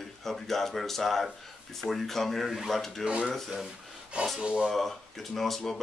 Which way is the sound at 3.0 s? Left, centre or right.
Centre.